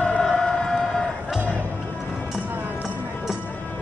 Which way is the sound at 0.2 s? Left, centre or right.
Centre.